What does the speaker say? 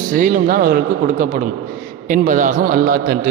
செயலும் தான் அவர்களுக்கு கொடுக்கப்படும் என்பதாகவும் அல்லாஹ் தன்.